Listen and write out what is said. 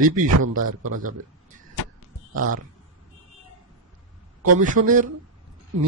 Repetition দায়ের করা যাবে। আর কমিশনের